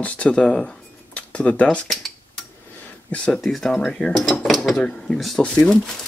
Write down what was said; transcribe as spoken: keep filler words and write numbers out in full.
To the to the desk. You set these down right here where you can still see them.